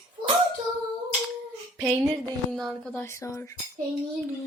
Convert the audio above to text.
Foto. Peynir deyin arkadaşlar. Peynir.